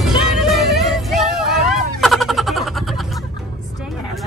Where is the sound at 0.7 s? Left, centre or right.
Centre.